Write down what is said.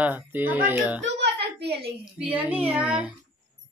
ते दू बोतल पियली है। पियनी यार।